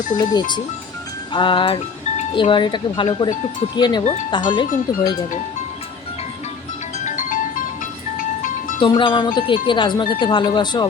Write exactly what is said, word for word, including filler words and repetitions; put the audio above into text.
তুলে দিয়েছি। আর এবার এটাকে ভালো করে একটু ফুটিয়ে নেব, তাহলেই কিন্তু হয়ে যাবে। তোমরা আমার মতো কে কে রাজমা খেতে ভালোবাসো?